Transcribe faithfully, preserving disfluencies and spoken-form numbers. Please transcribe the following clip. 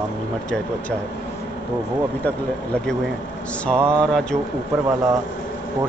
निमट जाए तो अच्छा है। तो वो अभी तक लगे हुए हैं। सारा जो ऊपर वाला।